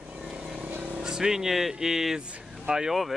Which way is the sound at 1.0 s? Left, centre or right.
Centre.